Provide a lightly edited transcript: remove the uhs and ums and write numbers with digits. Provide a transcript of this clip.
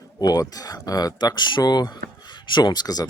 От. Так що, що вам сказати?